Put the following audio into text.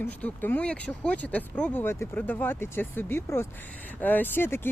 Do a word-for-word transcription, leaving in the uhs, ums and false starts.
Штук. Тому, якщо хочете спробувати продавати чи собі просто, е, ще такий.